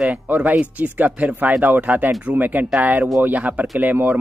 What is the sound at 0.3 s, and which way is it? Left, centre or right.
A man's voice, right.